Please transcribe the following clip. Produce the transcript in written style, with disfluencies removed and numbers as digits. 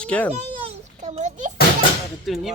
Ken.